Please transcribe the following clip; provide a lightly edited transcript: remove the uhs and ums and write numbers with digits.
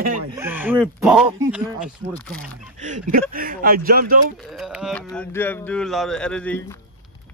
Oh my God. We went boom. I swear to God. I jumped over. I'm doing a lot of editing.